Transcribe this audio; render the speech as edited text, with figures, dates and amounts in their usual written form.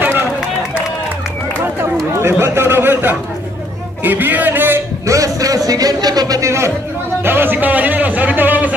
Le falta una vuelta. Y viene nuestro siguiente competidor. Damas y caballeros, ahorita vamos a